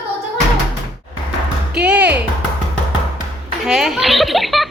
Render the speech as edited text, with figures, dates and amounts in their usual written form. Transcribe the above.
কে? হ্যাঁ।